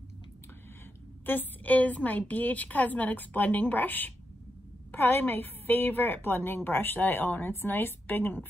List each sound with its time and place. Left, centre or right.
1.2 s a woman's voice: left